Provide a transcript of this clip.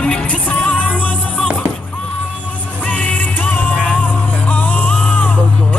Because I was born, I was ready to go. Oh.